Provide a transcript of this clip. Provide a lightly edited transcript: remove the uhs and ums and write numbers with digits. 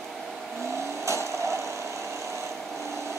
(no speech)